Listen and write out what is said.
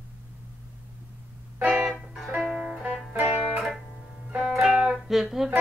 Hip hip.